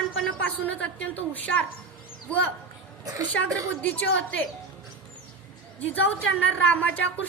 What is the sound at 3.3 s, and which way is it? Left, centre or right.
Speech, centre.